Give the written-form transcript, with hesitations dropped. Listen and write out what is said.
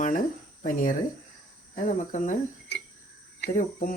ആണ് പനീർ. അത് നമുക്കൊന്ന് ഇത്തിരി ഉപ്പും.